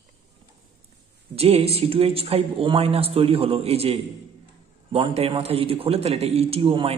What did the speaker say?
যে C2H5O- তৈরি হলো, এই যে বন্ডটা এর মাথায় যদি খোলে তাহলে এটা ETO-